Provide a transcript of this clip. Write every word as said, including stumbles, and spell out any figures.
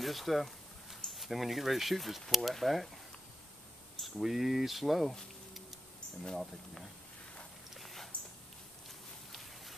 Just uh, then when you get ready to shoot, just pull that back, squeeze slow, and then I'll take the gun.